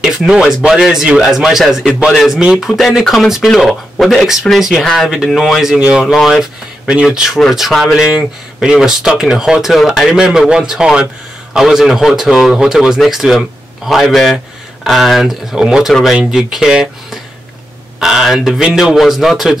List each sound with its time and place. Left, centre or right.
0.0 s speech: centre
6.1 s speech: centre
6.9 s speech: centre
7.3 s speech: centre